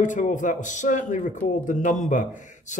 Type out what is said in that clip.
Of that will certainly record the number.